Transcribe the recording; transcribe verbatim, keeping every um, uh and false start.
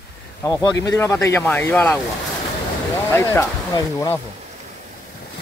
Vamos, Joaquín, mete una patilla más y va al agua. Ahí está. Un aguijonazo.